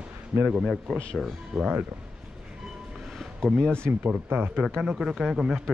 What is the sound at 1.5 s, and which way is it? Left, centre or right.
Speech, right.